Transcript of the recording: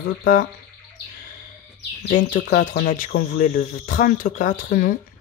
On veut pas. 24, on a dit qu'on voulait le 34, nous.